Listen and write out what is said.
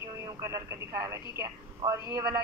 यूं यूं कलर का दिखाया हुआ है, ठीक है। और ये वाला।